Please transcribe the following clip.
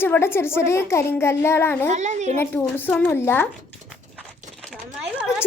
ഇവിടെ ചെറിയ ചെറിയ കരിങ്കല്ലുകളാണ്, പിന്നെ ടൂൾസ് ഒന്നുമില്ല. നന്നായി.